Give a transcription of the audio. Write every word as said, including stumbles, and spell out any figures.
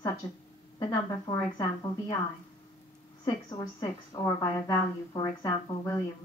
Such as the number, for example V I six or six, or by a value, for example William.